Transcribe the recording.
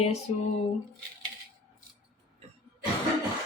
Yesu.